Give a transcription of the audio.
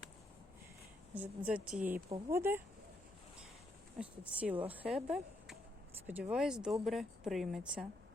За тієї погоди. Ось тут сіло хебе. Сподіваюсь, добре прийметься.